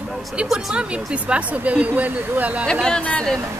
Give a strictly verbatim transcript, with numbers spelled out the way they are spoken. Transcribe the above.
Li konn manmi plis pase w bebe, wè wè la. Ebyen ann ale non.